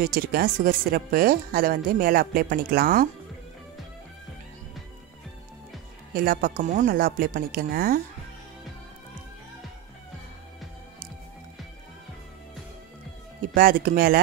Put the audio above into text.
வச்சுருக்கேன் sugar syrup, அதை வந்து மேலே அப்ளை பண்ணிக்கலாம். எல்லா பக்கமும் நல்லா அப்ளை பண்ணிக்கோங்க. இப்போ அதுக்கு மேலே